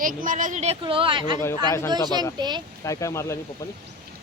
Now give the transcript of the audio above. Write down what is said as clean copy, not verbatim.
एक मारायचं ढेकळो. हे बघा, ह्यो काय आणि दोन सांगता बघा. शेंगटे. काय काय मारलं नाही पप्पानी.